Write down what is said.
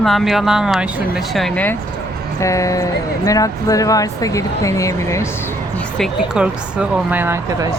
Bir alan var şurada şöyle. Meraklıları varsa gelip deneyebilir. Yükseklik korkusu olmayan arkadaşlar.